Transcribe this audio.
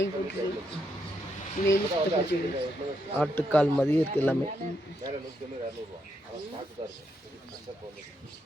போட்டுருக்கலாம். வேலி சுத்தப்படுத்தி. ஆட்டுக்கால் மாதிரியே இருக்குது எல்லாமே.